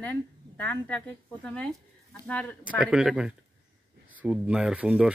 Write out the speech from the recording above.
ধানটাকে প্রথমে আপনার এক মিনিট, এক মিনিট। সুদ নাই আর ফোন দেওয়ার।